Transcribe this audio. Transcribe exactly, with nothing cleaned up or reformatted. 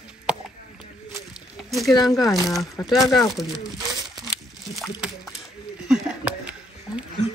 Mugira nga anaafa, toyagala kulya.